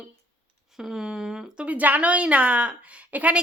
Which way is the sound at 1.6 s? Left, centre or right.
Right.